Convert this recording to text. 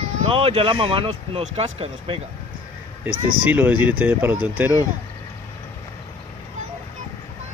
No, ya la mamá nos casca, nos pega. Este sí lo es Cine TV para el entero.